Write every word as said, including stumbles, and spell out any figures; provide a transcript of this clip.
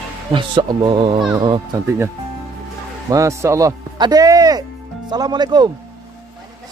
Masya Allah, cantiknya. Masya Allah. Adik, assalamualaikum.